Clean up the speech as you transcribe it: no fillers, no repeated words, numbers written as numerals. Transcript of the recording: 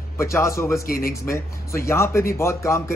50 overs की innings में। सो यहाँ पे भी बहुत काम।